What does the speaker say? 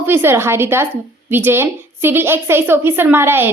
Officer Haridas Vijayan, civil excise ഓഫീസർമാരായ.